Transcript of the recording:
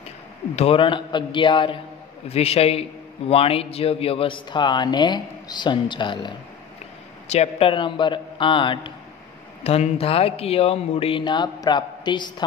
ધોરણ 11, વિષય વાણિજ્ય વ્યવસ્થા અને સંચાલન, ચેપ્ટર નંબર 8, ધંધાકીય મૂડીના પ્રાપ્તિ.